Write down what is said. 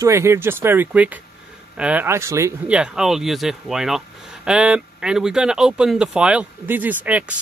Here, just very quick. Actually, yeah, I'll use it, why not? And we're gonna open the file. This is